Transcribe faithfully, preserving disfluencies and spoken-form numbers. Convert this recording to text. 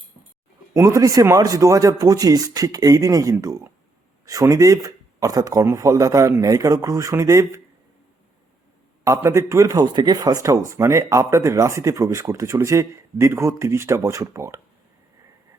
উনত্রিশে মার্চ দু হাজার পঁচিশ ঠিক এই দিনেই কিন্তু শনিদেব, অর্থাৎ কর্মফলদাতা ন্যায়কারক গ্রহ শনিদেব আপনাদের টুয়েলভ হাউস থেকে ফার্স্ট হাউস মানে আপনাদের রাশিতে প্রবেশ করতে চলেছে দীর্ঘ তিরিশটা বছর পর।